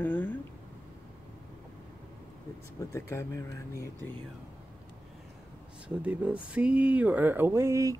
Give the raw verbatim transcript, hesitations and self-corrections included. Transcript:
Huh? Let's put the camera near to you so they will see you are awake.